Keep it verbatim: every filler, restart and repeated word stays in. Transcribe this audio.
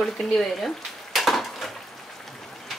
കൊടുക്കേണ്ടി വരും.